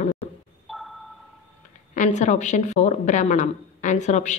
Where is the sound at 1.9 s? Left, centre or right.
Left.